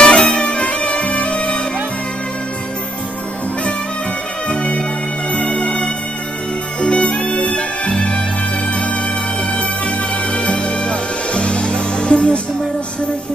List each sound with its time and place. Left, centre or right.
0.0 s music: left
4.5 s music: left
9.5 s music: left